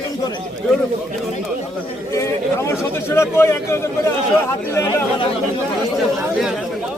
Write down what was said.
আমার সদস্যরা কই, একজন একজন করে আসো, হাত মিলিয়ে।